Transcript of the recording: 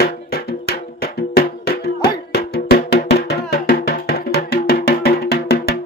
(no speech)